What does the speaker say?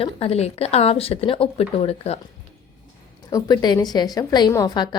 അതിലേക്ക് ആവശ്യത്തിന് ഉപ്പിട്ട് കൊടുക്കുക. ഉപ്പിട്ടതിന് ശേഷം ഫ്ലെയിം ഓഫാക്കുക.